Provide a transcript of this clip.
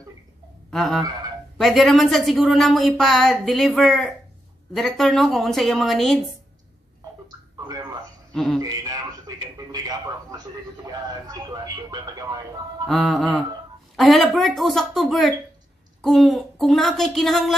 Oo. Pwede naman sad siguro namo ipa-deliver, director, no, kung unsa iyang mga needs. Problema. Kay na naman sa kantin di gapon ako masige tigaan si kuan ko beta gamay. Oo. Ay hala Bert, oh sakto Bert. Kung naa kay kinahanglan.